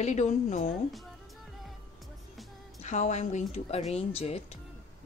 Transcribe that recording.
Really don't know how I'm going to arrange it.